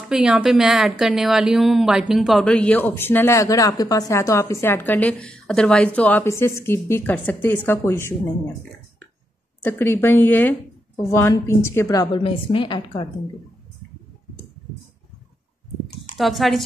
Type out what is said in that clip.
पे यहाँ पे मैं ऐड करने वाली हूँ वाइटनिंग पाउडर। ये ऑप्शनल है, अगर आपके पास है तो आप इसे ऐड कर ले, अदरवाइज तो आप इसे स्किप भी कर सकते हैं, इसका कोई इशू नहीं है। तकरीबन ये 1 पिंच के बराबर मैं इसमें ऐड कर दूंगी। तो आप सारी।